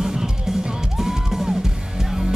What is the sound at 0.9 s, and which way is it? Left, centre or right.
Music, centre.